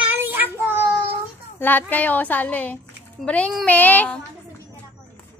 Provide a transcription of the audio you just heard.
Ako. Lahat kayo, sali. Bring me.